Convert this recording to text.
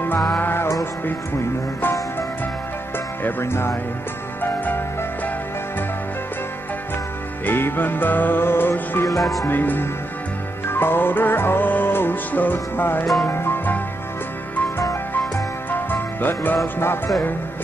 Miles between us every night. Even though she lets me hold her oh so tight, but love's not there.